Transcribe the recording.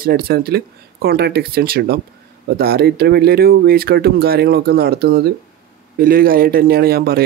അടിസ്ഥാനത്തിൽ contract extension ഉണ്ടാവും. അപ്പോൾ താരം ഇത്ര വലിയൊരു വേജ് കട്ടും കാര്യങ്ങളൊക്കെ നടത്തുന്നത് വലിയൊരു കാര്യമായിട്ട് തന്നെയാണ് ഞാൻ പറയുക.